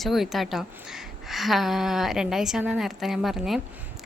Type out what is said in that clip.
കൊയ്ത്താട്ടോ. രണ്ടാഴ്ച എന്നാണ് നേരത്തെ ഞാൻ പറഞ്ഞേ.